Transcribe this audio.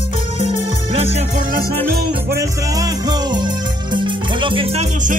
Gracias por la salud, por el trabajo, por lo que estamos hoy.